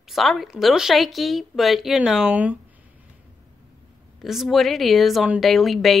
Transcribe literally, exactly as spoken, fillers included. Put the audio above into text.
Sorry, little shaky, but you know, this is what it is on a daily basis.